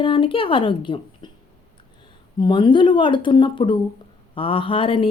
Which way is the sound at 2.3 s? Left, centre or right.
Centre.